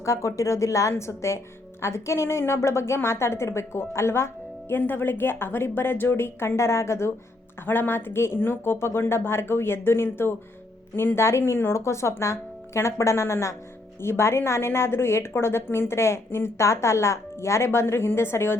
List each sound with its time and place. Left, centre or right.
0.0 s a woman's voice: left
4.7 s speech: left
7.6 s a woman's voice: left